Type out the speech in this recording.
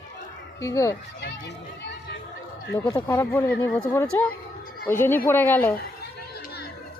কি গো, লোকে তো খারাপ বলবে, নিয়ে বসে পড়েছ, ওই জন্যই পড়ে গেল।